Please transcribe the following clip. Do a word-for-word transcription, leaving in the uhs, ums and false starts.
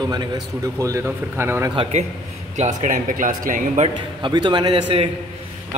तो मैंने कहा स्टूडियो खोल देता हूँ, फिर खाना वाना खा के क्लास के टाइम पे क्लास के आएंगे। बट अभी तो मैंने जैसे।